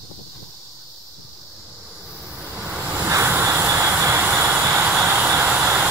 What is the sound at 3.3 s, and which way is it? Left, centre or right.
Vehicle, right.